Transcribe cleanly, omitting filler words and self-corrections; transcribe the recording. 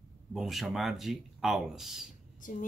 Vamos chamar de aulas.